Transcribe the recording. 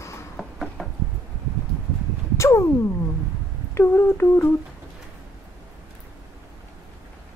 Chung. Duru duru.